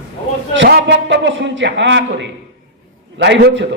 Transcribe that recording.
সব বক্তব্য শুনছে হাঁ করে, লাইভ হচ্ছে তো।